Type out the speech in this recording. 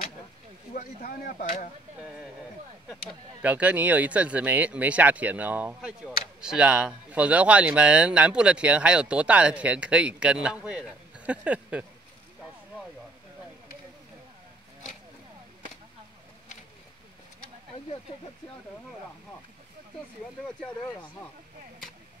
有啊，伊头尔白啊。表哥，你有一阵子没下田了哦。太久了。是啊，否则的话，你们南部的田还有多大的田可以耕呢？荒废了。小时候有。哎呀，做个家就好啦，哈，做喜欢这个家就好啦，哈。